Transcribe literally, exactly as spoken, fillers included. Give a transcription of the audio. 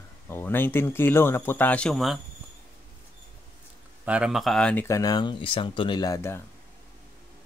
O, nineteen kilo na potassium ha, para makaani ka ng isang tonelada.